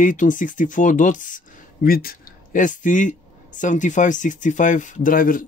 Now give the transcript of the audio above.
8 on 64 dots with ST7565 driver.